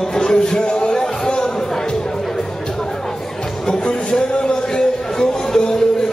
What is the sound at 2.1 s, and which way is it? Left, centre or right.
Music, centre.